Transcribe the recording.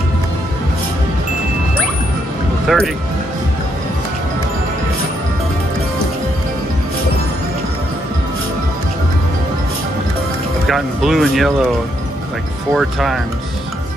30. I've gotten blue and yellow like 4 times.